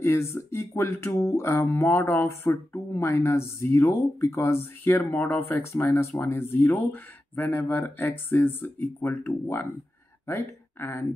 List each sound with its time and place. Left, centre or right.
0.0 s speech: left
2.5 s speech: left